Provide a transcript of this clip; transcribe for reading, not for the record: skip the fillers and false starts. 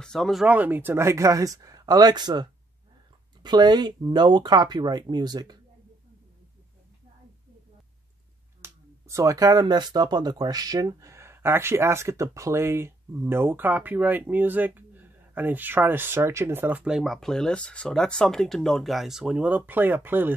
Something's wrong with me tonight, guys. Alexa, play no copyright music. So I kind of messed up on the question. I actually asked it to play no copyright music, and it's trying to search it instead of playing my playlist. So that's something to note, guys. When you want to play a playlist,